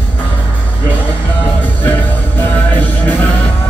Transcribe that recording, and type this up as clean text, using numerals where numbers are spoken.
Don't knock down my shrine.